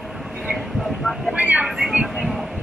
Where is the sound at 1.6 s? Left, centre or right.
Centre.